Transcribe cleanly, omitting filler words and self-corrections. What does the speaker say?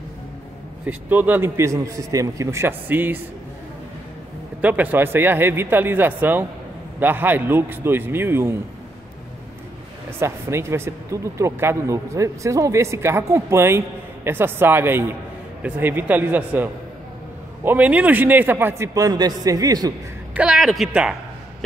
Fez toda a limpeza no sistema aqui, no chassis. Então, pessoal, essa aí é a revitalização da Hilux 2001. Essa frente vai ser tudo trocado novo. Vocês vão ver esse carro, acompanhem essa saga aí, essa revitalização. O menino chinês está participando desse serviço? Claro que tá.